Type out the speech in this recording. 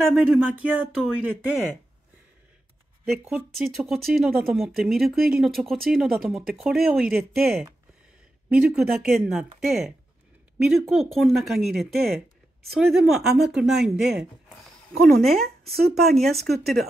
ラメルマキアートを入れて、で、こっちチョコチーノだと思って、ミルク入りのチョコチーノだと思って、これを入れて、ミルクだけになって、ミルクをこの中に入れて、それでも甘くないんで、このね、スーパーに安く売ってる。